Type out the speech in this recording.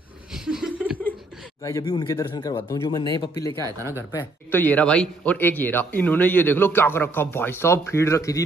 Guys अभी उनके दर्शन करवाता हूँ जो मैं नए पप्पी लेके आया था ना घर पे। एक तो ये रहा भाई और एक ये रहा। इन्होंने ये देख लो क्या कर रखा भाई साहब, फीड रखी थी।